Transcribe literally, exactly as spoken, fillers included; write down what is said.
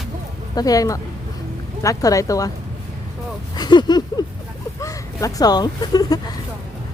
ตะแพงเนาะ รักเท่าใดตัว รักสอง สอง.